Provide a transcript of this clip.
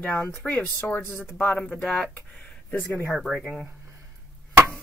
Down. Three of Swords is at the bottom of the deck. This is going to be heartbreaking.